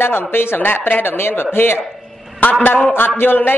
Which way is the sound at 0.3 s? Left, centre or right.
Left.